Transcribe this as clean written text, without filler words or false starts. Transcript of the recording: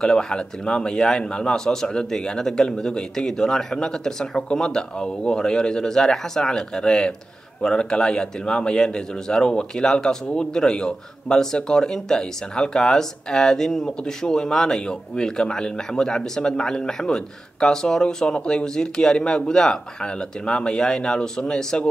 Kale waxaa la tilmaamayaa in maalmaha soo socda deegaanada Galmudug ay tegi doonaan xubno ka tirsan xukuumadda oo uu ugu horeeyo ra-iisul wasaare Xasan Cali Kheyre. Warar kale ayaa tilmaamaya in ra-iisul wasaaruhu wakiila halkaas uu dirayo, balse kahor inta aysan halkaas aadin Muqdisho uu imaanayo wiilka Macalin Maxamuud Cabdisamed Macalin Maxamuud, kaasoo horey usoo noqday wasiirkii arrimaha gudaha. Waxaana la tilmaamayaa in Ahlu Sunno isagu.